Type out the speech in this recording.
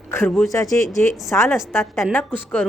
खरबुजाचे जे साल असतात त्यांना कुस्करून.